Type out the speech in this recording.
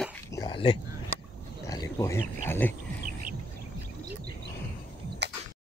Dali. Dali po, yan. Dali.